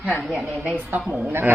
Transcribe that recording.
ค่ะเนี่ยในสต๊อกหมูนะคะ